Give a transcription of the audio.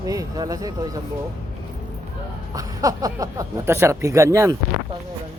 Eh, salas ito, isang buo. Puta, sarap higan yan. Putang ina.